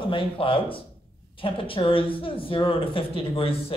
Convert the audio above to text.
The main clouds, temperature is 0 to 50 degrees C.